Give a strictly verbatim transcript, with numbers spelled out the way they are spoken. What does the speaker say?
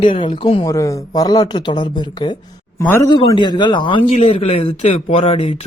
பாண்டியர்களுக்கும் ஒரு வரலாற்று தொடர்பு இருக்கு. மருது பாண்டியர்கள் ஆங்கிலேயர்களை எதிர்த்து போராடிட்டு.